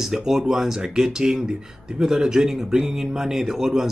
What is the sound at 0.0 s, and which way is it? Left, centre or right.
Speech, centre.